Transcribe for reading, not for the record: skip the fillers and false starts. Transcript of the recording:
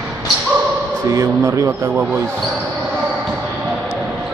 Sigue uno arriba Cagua Boys.